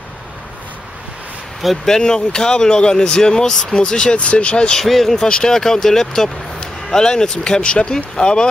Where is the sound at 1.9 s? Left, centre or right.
Centre.